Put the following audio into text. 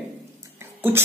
कुछ।